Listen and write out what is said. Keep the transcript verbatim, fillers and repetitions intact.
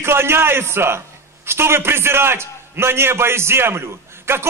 Преклоняется, чтобы призирать на небо и землю. Какой